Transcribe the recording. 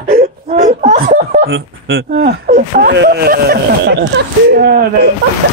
Oh, that was